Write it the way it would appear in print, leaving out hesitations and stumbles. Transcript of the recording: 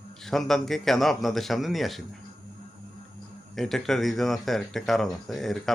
সন্তানকে কেন আপনাদের সামনে নিয়ে আসি না, এটা একটা রিজন আছে, আর একটা কারণ আছে। এর।